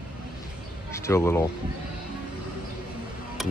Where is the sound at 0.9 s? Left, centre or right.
Centre.